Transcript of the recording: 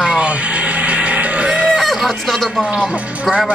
Oh, it's another bomb! Grab